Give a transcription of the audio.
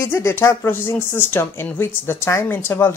It is a data processing system in which the time interval